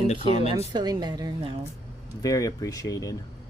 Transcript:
In the comments. I'm feeling better now. Very appreciated.